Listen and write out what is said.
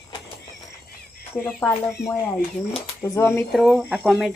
પેલો પાલક મોય આવી ગયો ને. તો જો મિત્રો, આ કોમેન્ટ.